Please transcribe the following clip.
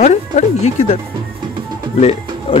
अरे अरे ये किधर ले। और।